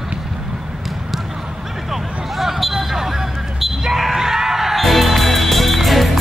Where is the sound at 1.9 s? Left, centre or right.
Centre.